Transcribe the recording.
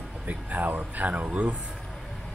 A big power pano roof.